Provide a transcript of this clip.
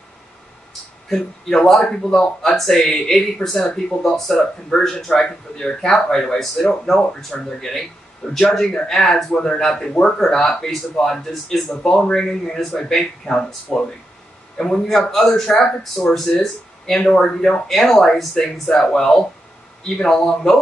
You know, a lot of people don't, I'd say 80% of people don't set up conversion tracking for their account right away, so they don't know what return they're getting. They're judging their ads whether or not they work or not based upon, is the phone ringing and is my bank account exploding? And when you have other traffic sources and or you don't analyze things that well, even along those